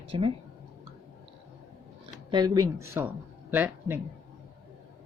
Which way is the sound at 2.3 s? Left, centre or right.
Centre.